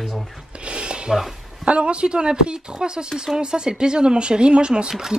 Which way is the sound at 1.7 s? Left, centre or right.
Right.